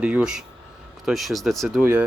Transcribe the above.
Już ktoś się zdecyduje.